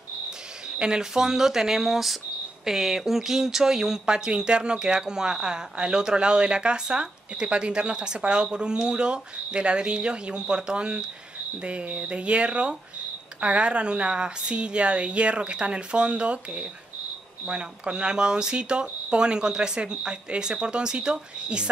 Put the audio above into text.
En el fondo tenemos un quincho y un patio interno que da como al otro lado de la casa. Este patio interno está separado por un muro de ladrillos y un portón de hierro. Agarran una silla de hierro que está en el fondo, que, bueno, con un almohadoncito, ponen contra ese portoncito y